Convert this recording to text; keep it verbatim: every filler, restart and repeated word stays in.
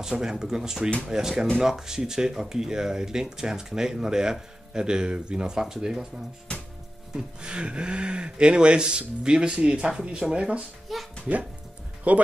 Og så vil han begynde at streame, og jeg skal nok sige til at give jer et link til hans kanal, når det er, at øh, vi når frem til det, ikke også, Magnus? Anyways, vi vil sige tak, fordi I så med, ikke også? Ja. Ja. Håber.